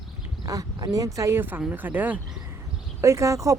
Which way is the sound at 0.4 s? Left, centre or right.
Right.